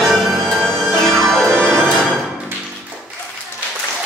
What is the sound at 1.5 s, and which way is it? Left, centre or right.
Music, right.